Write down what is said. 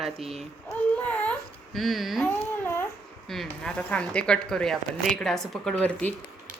ती. आता थांबते, कट करूया आपण. दे इकडं, असं पकड वरती.